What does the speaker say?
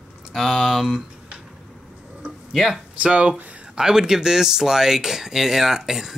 Yeah, so I would give this like, and